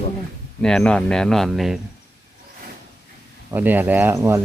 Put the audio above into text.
แน่นอนแน่นอนนี่ วันนี้แหล้วงวด